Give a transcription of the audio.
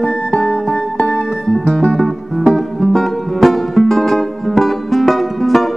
(no speech)